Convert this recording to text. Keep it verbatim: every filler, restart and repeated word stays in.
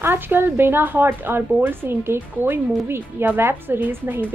आजकल बिना हॉट और बोल्ड सीन के कोई मूवी या वेब सीरीज नहीं।